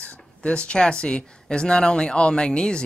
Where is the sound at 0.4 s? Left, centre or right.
Left.